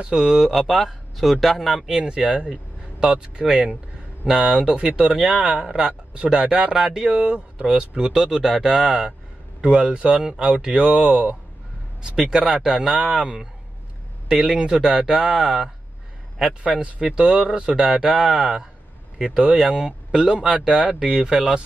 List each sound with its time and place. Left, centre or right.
0.0 s speech: centre
1.9 s speech: centre
4.3 s speech: centre
4.6 s speech: centre
6.7 s speech: centre
10.9 s speech: centre
16.7 s speech: right